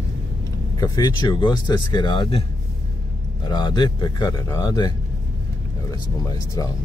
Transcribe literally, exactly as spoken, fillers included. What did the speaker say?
Kafići, ugostiteljske radnje rade, pekare rade. Evo recimo Maestral.